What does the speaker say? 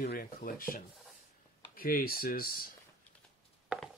Collection cases.